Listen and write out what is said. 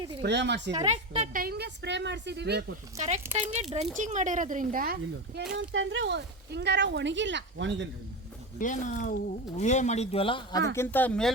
Spray ಮಾಡಿಸಿದ್ವಿ. Correct ಟೈಮ್ಗೆ spray ಮಾಡಿಸಿದೀವಿ. Correct ಟೈಮ್ಗೆ drenching ಮಾಡಿರೋದ್ರಿಂದ ಏನು ಅಂತಂದ್ರೆ ಹಿಂಗಾರ ಒಣಗಿಲ್ಲ. ಒಣಗಿಲ್ರಿ. ಏನು ಹೂವೇ ಮಾಡಿದ್ವಲ್ಲ, ಅದಕ್ಕಿಂತ ಮೇಲ್.